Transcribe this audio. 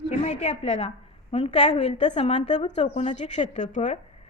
हे माहिती आहे आपल्याला. म्हणून काय होईल, तर समांतरभुज चौकोनाचे क्षेत्रफळ.